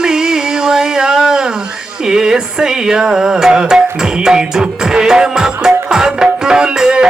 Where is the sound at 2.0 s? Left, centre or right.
Centre.